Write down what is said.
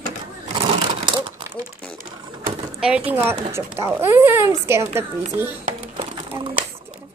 Oh, oh. Everything all dropped out. I'm scared of the breezy. I'm scared of.